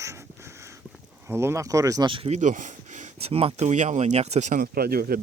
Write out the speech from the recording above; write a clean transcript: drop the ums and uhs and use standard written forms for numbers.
Головна користь наших відео — це мати уявлення, як це все насправді виглядає.